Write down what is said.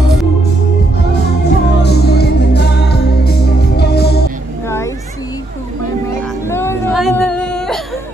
Guys, see whom I met. Finally!